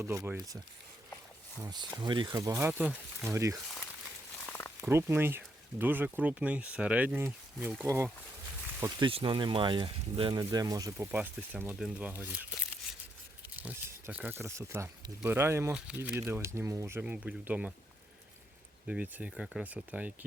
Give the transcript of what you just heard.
Подобається. Ось, горіха багато, горіх крупний, дуже крупний, середній, мілкого фактично немає. Де-не-де може попастись там один-два горішка. Ось така красота. Збираємо і відео зніму вже, мабуть, вдома. Дивіться, яка красота, які.